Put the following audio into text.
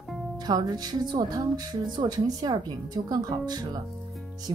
炒着吃，做汤吃，做成馅饼就更好吃了。喜。